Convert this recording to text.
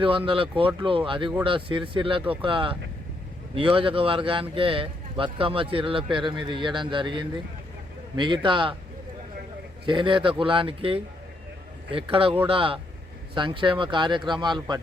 500 కోట్లు, అది కూడా సిరిసిల్లకు ఒక నియోజకవర్గానికే బతుకమ్మ చీరల పేరు మీద ఇవ్వడం జరిగింది. మిగతా చేనేత కులానికి ఎక్కడ కూడా సంక్షేమ కార్యక్రమాలు.